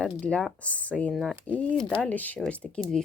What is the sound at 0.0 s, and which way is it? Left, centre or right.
Speech, centre.